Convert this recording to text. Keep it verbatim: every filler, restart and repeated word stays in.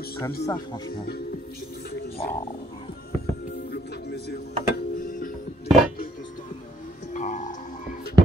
Comme ça, franchement. Wow.